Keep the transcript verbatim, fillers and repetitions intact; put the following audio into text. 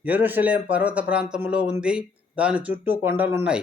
యెరూషలేం పర్వత ప్రాంతంలో ఉంది. దాని చుట్టూ కొండలున్నాయి.